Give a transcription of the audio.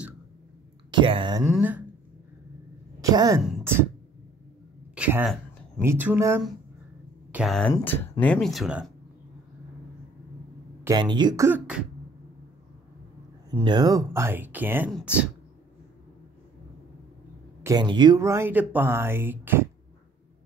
Can, can't. Can می‌تونم، can't نمی‌تونم. Can you cook? No, I can't. Can you ride a bike?